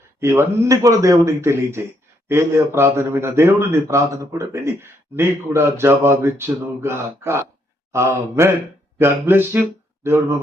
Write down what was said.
ఇవన్నీ కూడా దేవునికి తెలియజేయి. ఏలియా ప్రార్థన విన్న దేవుడు నీ ప్రార్థన కూడా విని నీ కూడా జవాబిచ్చునుగాక. ఆమేన్. God bless you. దేవుడు.